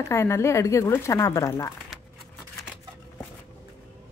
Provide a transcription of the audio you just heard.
ಕಾಯಿನಲ್ಲಿ ಅಡುಗೆಗಳು ಚೆನ್ನಾಗಿ ಬರಲ್ಲ.